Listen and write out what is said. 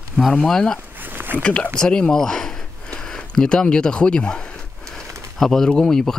Нормально. Что-то царей мало. Не там где-то ходим, а по-другому не походим.